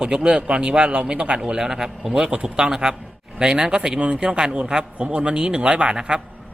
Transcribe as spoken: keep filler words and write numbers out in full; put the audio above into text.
กดยกเลิกกรณีว่าเราไม่ต้องการโอนแล้วนะครับ ผมก็กดถูกต้องนะครับหลังจากนั้นก็ใส่จำนวนเงินที่ต้องการโอนครับ ผมโอนวันนี้ ร้อย บาทนะครับ